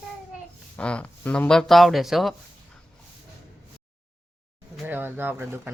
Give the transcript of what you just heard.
હા, નંબર તો આવડે છે હો. જો આપણે દુકાન.